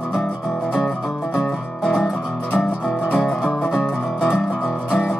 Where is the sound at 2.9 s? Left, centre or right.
Left.